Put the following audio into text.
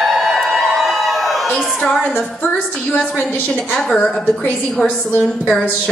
A star in the first U.S. rendition ever of the Crazy Horse Saloon Paris show.